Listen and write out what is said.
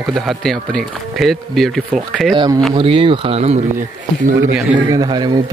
दिखाते हैं अपने खेत, ब्यूटीफुल खेत। मुर्गियाँ खाना, मुर्गियाँ। मुर्गियाँ, मुर्गियाँ दिखा रहे हैं वो।